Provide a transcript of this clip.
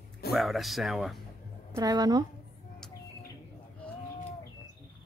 Wow, that's sour. Try one more.